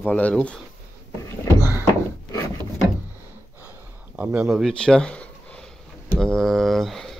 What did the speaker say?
Kawalerów. A mianowicie.